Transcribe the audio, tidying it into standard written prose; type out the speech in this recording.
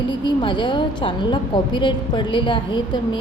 की माझ्या चॅनलला कॉपीराईट पडलेलं आहे, तर मी.